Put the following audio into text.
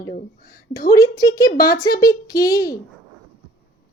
ধরিত্রীকে বাঁচাবে কে?